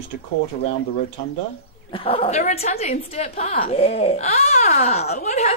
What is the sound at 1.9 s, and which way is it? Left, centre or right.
A woman's voice, left.